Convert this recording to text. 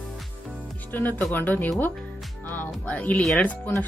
ಇಷ್ಟನ್ನು ತಗೊಂಡು ನೀವು ಇಲ್ಲಿ 2 ಸ್ಪೂನಷ್ಟು.